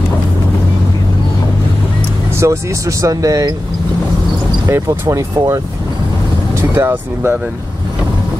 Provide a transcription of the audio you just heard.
So it's Easter Sunday, April 24th, 2011.